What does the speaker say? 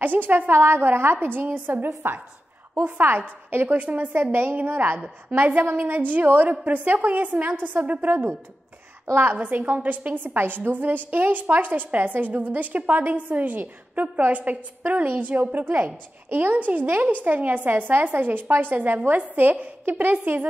A gente vai falar agora rapidinho sobre o FAQ. O FAQ, ele costuma ser bem ignorado, mas é uma mina de ouro para o seu conhecimento sobre o produto. Lá você encontra as principais dúvidas e respostas para essas dúvidas que podem surgir para o prospect, para o lead ou para o cliente. E antes deles terem acesso a essas respostas, é você que precisa